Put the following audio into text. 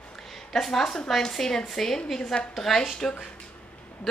Das war's mit meinen 10 in 10. Wie gesagt, 3 Stück.